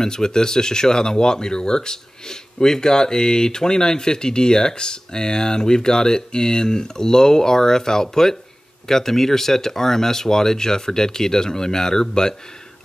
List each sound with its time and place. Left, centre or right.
0.0 s speech: centre